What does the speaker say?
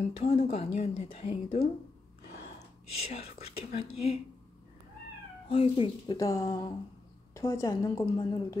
토하는 거 아니었네, 다행히도. 쉬아를 그렇게 많이 해? 아이고, 이쁘다. 토하지 않는 것만으로도.